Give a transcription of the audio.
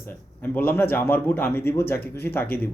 আমি বললাম না যে আমার ভোট আমি দিব, যাকে খুশি তাকে দিব।